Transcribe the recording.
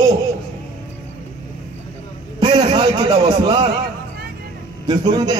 تیرے خیال کی دا وسلہ دسون دے۔